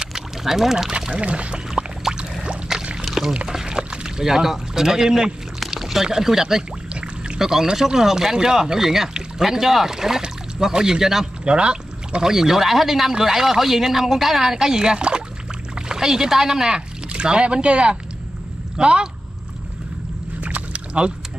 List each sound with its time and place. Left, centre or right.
0.4 s speech: centre
1.1 s speech: right
2.1 s a sound: centre
2.8 s boat: right
3.4 s speech: centre
5.6 s rowboat: centre
6.0 s speech: centre
6.9 s pour: right
7.3 s speech: centre
11.4 s speech: right
20.3 s rowboat: right